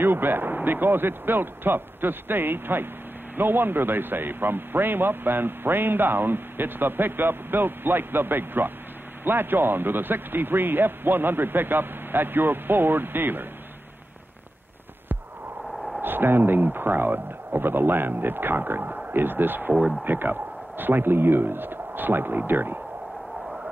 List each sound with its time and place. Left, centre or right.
0.0 s a man's voice: right
16.0 s a man's voice: right